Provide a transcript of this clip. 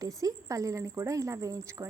పల్లీలని కూడా ఇలా వేయించుకోండి.